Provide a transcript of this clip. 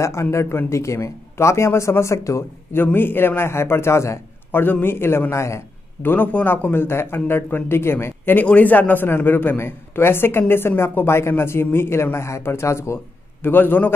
है under 20K में। तो आप यहाँ पर समझ सकते हो जो Mi 11i hyper charge है और जो Mi 11i है, दोनों फोन आपको मिलता है अंडर 20K में, यानी 19,999 रुपये में। तो ऐसे कंडीशन में आपको बाय करना चाहिए Mi 11i hyper charge को, because दोनों का।